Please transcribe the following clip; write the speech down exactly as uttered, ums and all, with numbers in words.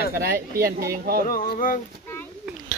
ก็ได้เปลี่ยนเพลงพร้อม เบิ่ง.